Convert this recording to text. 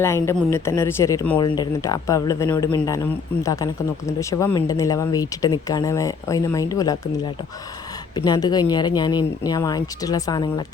അതിന്റെ മുന്നിൽ തന്നെ ഒരു ചെറിയൊരു മോളുണ്ടായിരുന്നു കേട്ടോ. അപ്പോൾ അവൾ ഇവനോട് മിണ്ടാനും ഇതാക്കാനൊക്കെ നോക്കുന്നുണ്ട്. പക്ഷെ അവൻ മിണ്ടുന്നില്ല, അവൻ വെയിറ്റിട്ട് നിൽക്കുകയാണ്. അതിനെ മൈൻഡ് പോലും ആക്കുന്നില്ല കേട്ടോ. പിന്നെ അത് കഴിഞ്ഞാൽ ഞാൻ വാങ്ങിച്ചിട്ടുള്ള സാധനങ്ങളൊക്കെ.